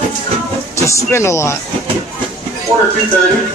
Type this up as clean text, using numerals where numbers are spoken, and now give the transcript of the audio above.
To spin a lot. Order 230.